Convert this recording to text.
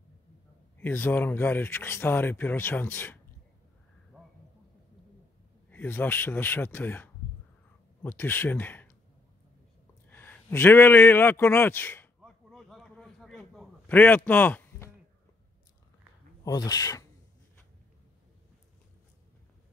I Zoran Garičko, stari Piroćanci. Izašli da šetaju u tišini. Živeli, laku noć. Prijatno. Odoše.